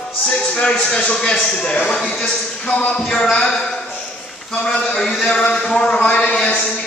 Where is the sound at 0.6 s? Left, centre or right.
Centre.